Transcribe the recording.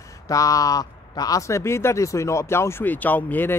ဒါအာဆင်နယ်ပရိသတ်တွေဆိုရင်တော့အပြောင်းရွှေ့အကြောင်းမြဲတဲ့။